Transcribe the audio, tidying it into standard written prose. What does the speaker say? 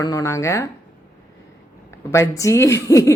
பண்ணோம் நாங்கள். பஜ்ஜி.